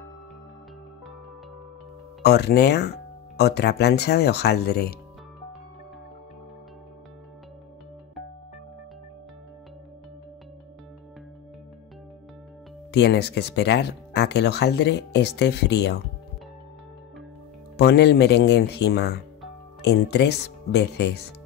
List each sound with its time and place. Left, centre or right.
2.2 s speech: left
12.9 s speech: left
17.7 s speech: left